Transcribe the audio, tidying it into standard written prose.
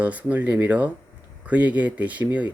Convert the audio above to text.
손을 내밀어 그에게 대시며.